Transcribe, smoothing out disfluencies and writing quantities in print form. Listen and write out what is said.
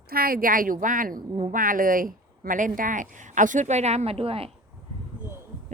ถ้ายายอยู่บ้านหนูมาเลย มาเล่นได้ เอาชุดว่ายน้ำมาด้วย เย่.